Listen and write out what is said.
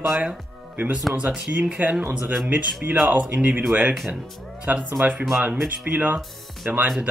Wir müssen unser Team kennen, unsere Mitspieler auch individuell kennen. Ich hatte zum Beispiel mal einen Mitspieler, der meinte,